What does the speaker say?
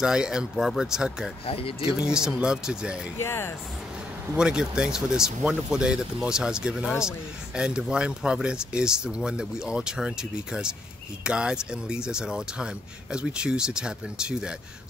I am Barbara Tucker, How you doing? Giving you some love today. Yes. We want to give thanks for this wonderful day that the Most High has given us. Always. And divine providence is the one that we all turn to because He guides and leads us at all time as we choose to tap into that.